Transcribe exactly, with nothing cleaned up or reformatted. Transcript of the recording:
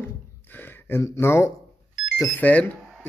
And now the fan.